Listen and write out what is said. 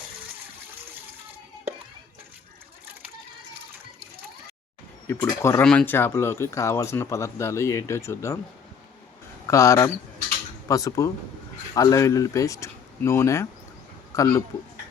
ఇప్పుడు కొర్రమీను చేపలోకి కావాల్సిన పదార్థాలు ఏంటో చూద్దాం. కారం, పసుపు, అల్లం వెల్లుల్లి పేస్ట్, నూనె, కల్లుప్పు.